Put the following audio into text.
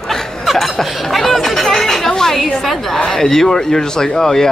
I didn't know why you said that. And you're just like, oh yeah,